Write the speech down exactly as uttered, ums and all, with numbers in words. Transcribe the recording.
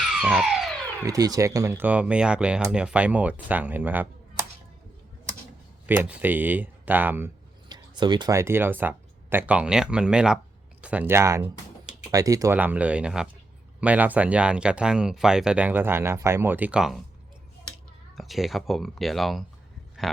นะครับ วิธีเช็คมันก็ไม่ยากเลยนะครับเนี่ย flight mode สั่งเห็นไหมครับ เปลี่ยนสีตามสวิตช์ไฟที่เราสับ แต่กล่องเนี้ยมันไม่รับสัญญาณไปที่ตัวลำเลยนะครับ ไม่รับสัญญาณกระทั่งไฟแสดงสถานะ flight mode ที่กล่อง โอเคครับผม เดี๋ยวลองหา